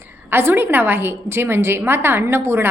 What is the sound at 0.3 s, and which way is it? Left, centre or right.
A woman's voice, right.